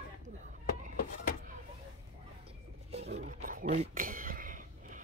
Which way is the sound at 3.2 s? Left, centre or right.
Right.